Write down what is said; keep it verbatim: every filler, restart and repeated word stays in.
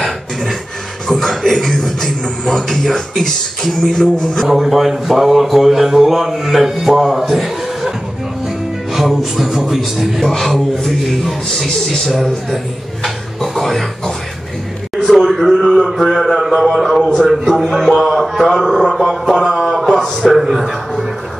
Kuinka Egyptin magia iski minuun. Oli vain valkoinen lannevaate. Halusta vapisten halu viilsi sisältäni koko ajan kovemmin. Seisoi ylpeänä navan alusen tummaa karvapanaa vasten.